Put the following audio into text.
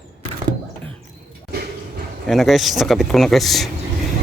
Ayan na guys, nakabit ko na guys.